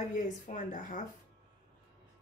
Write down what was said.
Here is 4.5.